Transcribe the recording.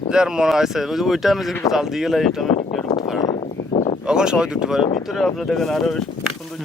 যার মনে আছে ওই টাইমে যেরকম জাল দিয়ে গেলে এই টাইমে ঢুকতে পারে না, তখন সবাই ঢুকতে পারে। ভিতরে আপনি দেখেন আরো সুন্দর।